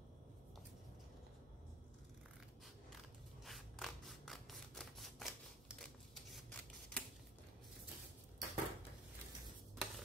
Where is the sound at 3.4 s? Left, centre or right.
Centre.